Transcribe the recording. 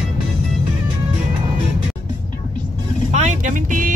Pait gamin ti.